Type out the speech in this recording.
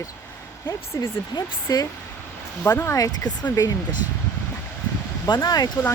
Hepsi bizim, hepsi bana ait kısmı benimdir. Bana ait olan.